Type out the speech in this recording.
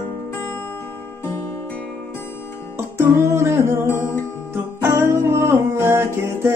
大人のドアを開けて。